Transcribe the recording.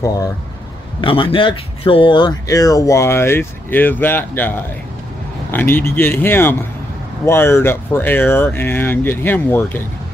Far. Now my next chore, air-wise, is that guy. I need to get him wired up for air and get him working.